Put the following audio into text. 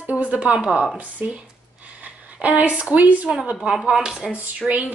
It was the pom-poms, see? And I squeezed one of the pom-poms and